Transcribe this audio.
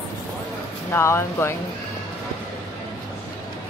Now I'm going.